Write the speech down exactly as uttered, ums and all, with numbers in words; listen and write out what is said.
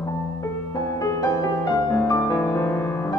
(no speech)